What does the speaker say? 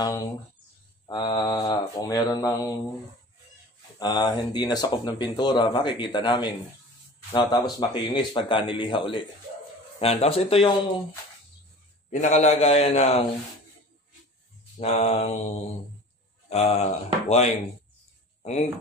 Kung meron mang hindi nasakop ng pintura, makikita namin. No, tapos makinis pagka niliha uli. Yan. Tapos ito yung pinakalagayan ng wine. Ang